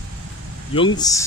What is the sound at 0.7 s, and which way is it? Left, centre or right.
Speech, centre.